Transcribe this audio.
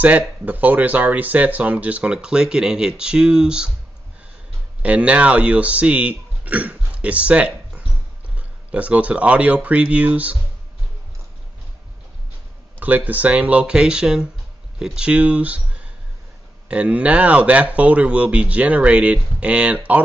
Set, the folder is already set, so I'm just going to click it and hit choose. And now you'll see it's set. Let's go to the audio previews. Click the same location, hit choose, and now that folder will be generated and